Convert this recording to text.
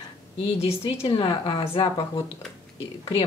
И действительно, запах, вот крем.